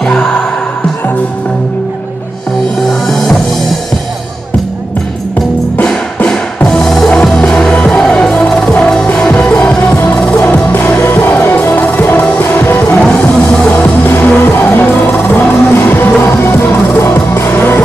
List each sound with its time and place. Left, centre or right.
0.0 s music: centre
2.9 s music: centre
6.2 s music: centre
10.7 s music: left